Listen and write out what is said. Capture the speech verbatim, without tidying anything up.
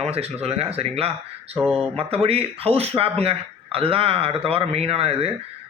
Comment செக்ஷனில் சொல்லுங்கள், சரிங்களா? ஸோ மற்றபடி ஹவுஸ் ஸ்வாப்புங்க, அதுதான் அடுத்த வாரம் மெயினான இது.